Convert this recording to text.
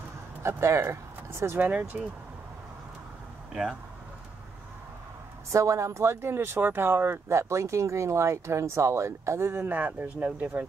Up there, it says Renergy. Yeah. So when I'm plugged into shore power, that blinking green light turns solid. Other than that, there's no difference.